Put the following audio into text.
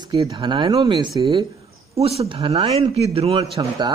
के धनायनों में से उस धनायन की ध्रुवण क्षमता